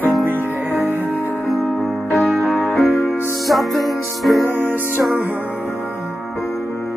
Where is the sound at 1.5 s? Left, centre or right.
Centre.